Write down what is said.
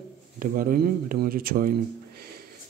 এটা 12 mm, এটা মনে হচ্ছে 6 mm।